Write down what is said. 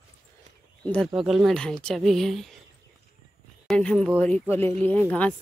इधर बगल में ढांचा भी है। फ्रेंड हम बोरी को ले लिए हैं घास।